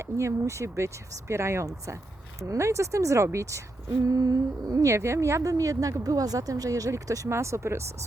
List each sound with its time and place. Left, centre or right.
0.0 s speech: right
4.0 s humming: right
4.9 s speech: right